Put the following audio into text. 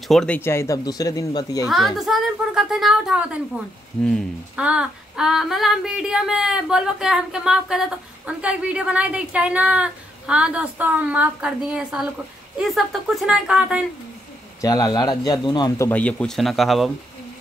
छोड़ दे चाहिए तब दूसरे दिन बतियाई। हाँ, दूसरा दिन फोन करते ना उठावत हैं फोन। हाँ, मतलब हम वीडियो में बोलबो के हमके माफ कर दे तो उनका एक वीडियो बनाई दे चाहिए ना। हाँ दोस्तों, हम माफ कर दिए साल को, ये सब तो कुछ नहीं कहा था। चला लड़ जा दोनों, हम तो भैया कुछ ना कहा अब।